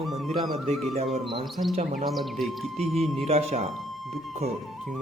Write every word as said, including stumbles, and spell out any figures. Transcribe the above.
मंदिरामध्ये गेल्यावर माणसांच्या मनामध्ये कितीही निराशा, दुःख किंवा.